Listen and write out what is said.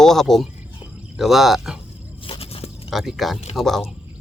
ครับผม แต่ว่า ขาพิการเขาบ่เอา